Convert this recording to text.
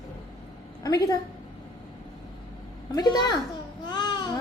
അമ്മയ്ക്കിതാ, അമ്മയ്ക്കിതാ.